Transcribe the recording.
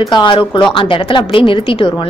இருக்க ஆரோ குளம் அந்த இடத்துல அப்படியே நிறுத்திட்டு வருவோம்.